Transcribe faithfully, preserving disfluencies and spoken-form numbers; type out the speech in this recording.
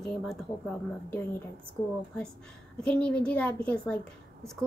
Thinking about the whole problem of doing it at school. Plus, I couldn't even do that because like the school.